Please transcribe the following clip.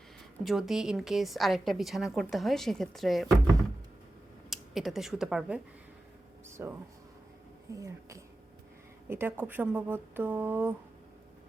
যদি ইনকেস আরেকটা বিছানা করতে হয় সেক্ষেত্রে এটাতে শুতে পারবে। সো এই আর কি। এটা খুব সম্ভবত।